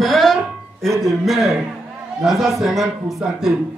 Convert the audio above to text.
Père et de mère. Naza 50% te.